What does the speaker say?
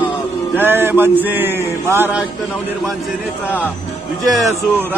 जय मनसे, महाराष्ट्र नवनिर्माण सेनेचा विजय असो.